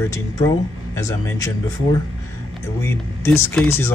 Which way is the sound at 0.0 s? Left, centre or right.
Centre.